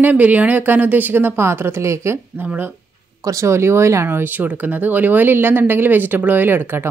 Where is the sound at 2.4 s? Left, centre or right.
Right.